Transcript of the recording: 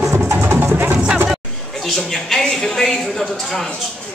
Het is om je eigen leven dat het gaat.